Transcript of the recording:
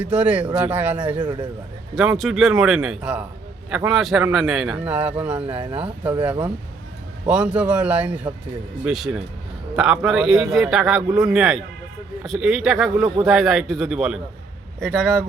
ভিতরে ওরা টাকা নেয় এসে রোডের বাইরে। যেমন চুটলের মোড়ে নেয়। হ্যাঁ। এখন আর সেরমটা নেয় না। না, এখন আর নেয় না, তবে এখন পঞ্চগড় লাইন সব থেকে বেশি। বেশি নেয়। তা আপনারা এই যে টাকাগুলো নেয়, আসলে এই টাকাগুলো কোথায় যায় একটু যদি বলেন। এই টাকা।